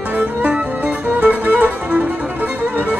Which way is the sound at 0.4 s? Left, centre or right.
Right.